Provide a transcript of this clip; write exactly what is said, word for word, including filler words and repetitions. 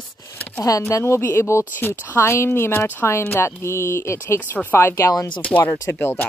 And then we'll be able to time the amount of time that the it takes for five gallons of water to build up.